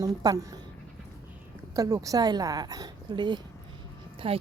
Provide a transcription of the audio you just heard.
นมปัง กับลูกชายหล้า ก็เลยถ่าย